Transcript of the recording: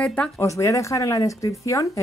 Os voy a dejar en la descripción.